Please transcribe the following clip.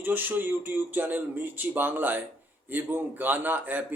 নিজস্ব YouTube channel Mirchi বাংলায় এবং গানা অ্যাপে।